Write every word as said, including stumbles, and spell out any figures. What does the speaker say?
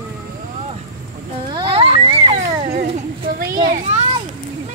เออ ตัวนี้